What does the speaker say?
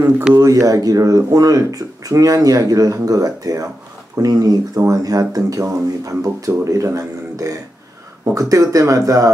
그 이야기를 오늘 중요한 이야기를 한 것 같아요. 본인이 그동안 해왔던 경험이 반복적으로 일어났는데 뭐 그때그때마다.